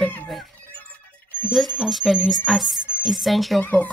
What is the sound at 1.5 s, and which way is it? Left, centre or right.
Speech, centre.